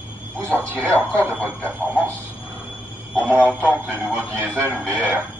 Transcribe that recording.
Vous en tirez encore de bonnes performances. Au moins autant que les nouveaux diesel ou les R.